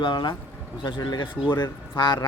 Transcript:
ভালো না, আমার শাশুড়ির লেগে শুয়োরের ফার।